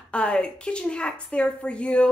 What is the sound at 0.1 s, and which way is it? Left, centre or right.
A woman's voice, left.